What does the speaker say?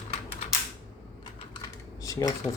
신경 쓰는.